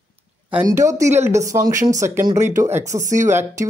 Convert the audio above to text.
Endothelial dysfunction secondary to excessive activity.